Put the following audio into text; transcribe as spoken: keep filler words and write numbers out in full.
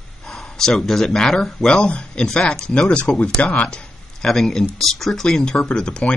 So does it matter? Well, in fact, notice what we've got. Having in strictly interpreted the point.